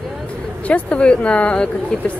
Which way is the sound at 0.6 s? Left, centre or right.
Left.